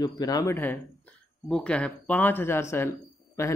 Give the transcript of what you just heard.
जो पिरामिड है वो क्या है, 5000 साल पहले।